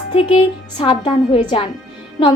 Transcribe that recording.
থেকেই সাবধান হয়ে যান।